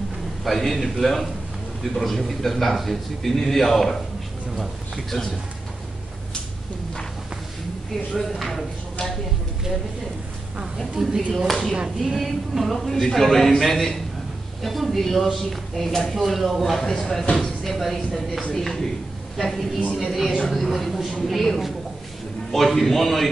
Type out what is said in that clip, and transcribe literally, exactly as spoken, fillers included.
Θα γίνει πλέον την προσεχή Τετάρτη την ίδια ώρα. Έτσι. Κύριε Πρόεδρε, να ρωτήσω κάτι, αν μου επιτρέπετε. Έχουν δηλώσει, επειδή λείπουν ολόκληρες Δικαιολογημένοι. Έχουν δηλώσει ε, για ποιο λόγο αυτές οι παρατάξεις δεν παρίστανται στην τακτική συνεδρίαση του Δημοτικού Συμβουλίου; Όχι, μόνο οι